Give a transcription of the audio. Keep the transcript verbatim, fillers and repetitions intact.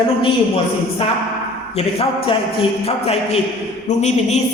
ลูกหนี้อยู่หมวดสินทรัพย์ อย่าไปเข้าใจผิดเข้าใจผิด ลูกหนี้เป็นหนี้